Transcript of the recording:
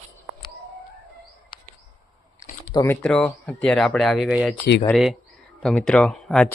તો મિત્રો, અત્યારે આપણે આવી ગયા છીએ ઘરે. તો મિત્રો, આ.